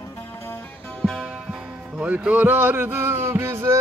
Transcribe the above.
Ay karardı bize.